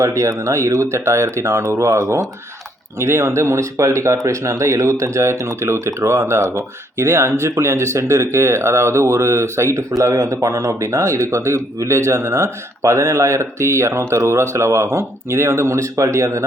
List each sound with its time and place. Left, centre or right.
0.0 s speech: right